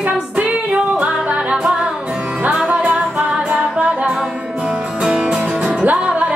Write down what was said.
С дыню, лабадабам, лабада-бада-бадам.